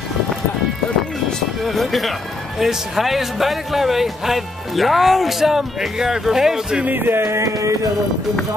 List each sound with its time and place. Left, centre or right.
1.6 s a man's voice: centre
6.8 s music: right